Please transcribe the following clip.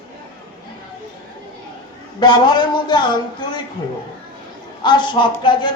ব্যবহারের মধ্যে আন্তরিক হয়েও, আর সৎ কাজের।